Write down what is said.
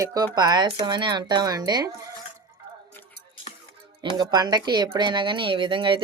ఎక్కువ పాయసం అని అంటామండి. ఇంకా పండగకి ఎప్పుడైనా కానీ ఈ విధంగా అయితే.